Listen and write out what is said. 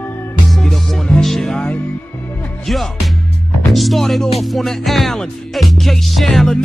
Get up on that shit, alright? Yo. Started off on the island, AK Shaolin.